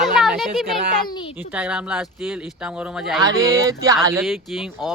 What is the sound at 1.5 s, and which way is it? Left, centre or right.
Speech, centre.